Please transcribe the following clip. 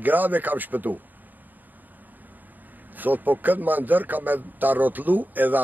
Grave kam shpëtu. Thot, po këtë manxër kam me ta rrotullu edhe.